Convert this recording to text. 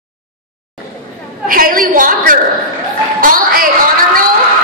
Haley Walker, All A Honor Roll.